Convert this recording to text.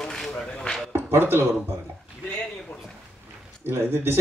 படத்தில் வரும் பாருங்க. இல்லை, இது.